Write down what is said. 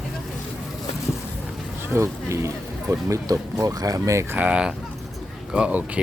โชคดีฝนไม่ตกพ่อค้าแม่ค้า ก็โอเค